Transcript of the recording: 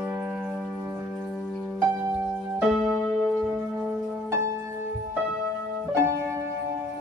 (no speech)